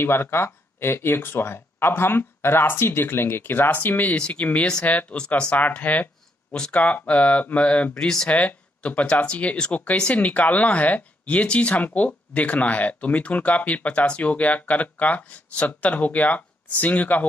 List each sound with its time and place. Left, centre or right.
0.0 s speech: left; by 8.4 s centre
8.4 s speech: left